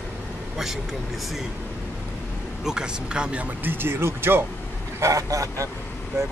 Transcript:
Washington DC, Lucas Mkami ama DJ Luke Joe.